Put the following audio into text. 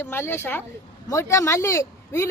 మల్లేష మొట్ట మళ్ళీ వీళ్ళు.